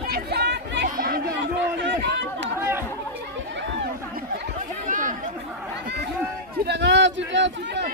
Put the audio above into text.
छिटो छिटो छिटो।